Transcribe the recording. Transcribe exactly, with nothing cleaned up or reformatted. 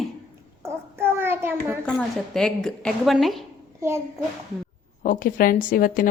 ಕೊಕ್ಕ ಮಾತಮ್ಮ. ಕೊಕ್ಕ ಮಾಚತ್ತೆ. Egg egg ಬನ್ನಿ. Egg. Okay friends, ಇವತ್ತಿನ.